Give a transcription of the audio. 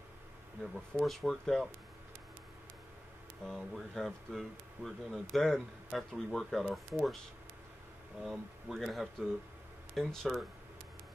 We have our force worked out. We're going to then, after we work out our force, we're going to have to insert